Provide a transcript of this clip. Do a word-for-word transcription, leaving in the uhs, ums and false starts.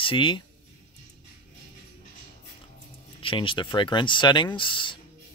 C. Change the fragrance settings.